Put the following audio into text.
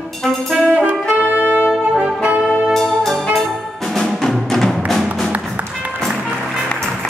(no speech)